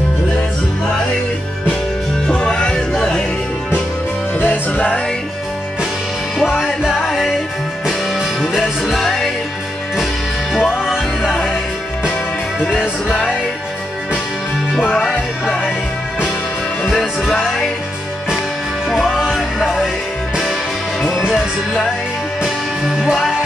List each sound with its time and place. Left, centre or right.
2.2 s music: centre
4.4 s music: left
7.0 s music: centre
10.5 s music: centre
12.5 s music: centre
15.0 s music: centre
17.0 s music: centre
18.9 s music: centre
21.2 s music: centre